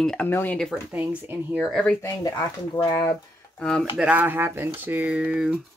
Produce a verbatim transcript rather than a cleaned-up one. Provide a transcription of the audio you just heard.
A million different things in here. Everything that I can grab, um, that I happen to